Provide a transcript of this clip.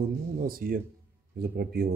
Ну, у нас є ізопропіловий.